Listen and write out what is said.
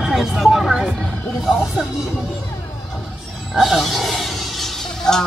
Transformers. It is also used. Uh-oh.